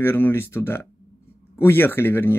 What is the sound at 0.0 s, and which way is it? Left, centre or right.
Speech, left.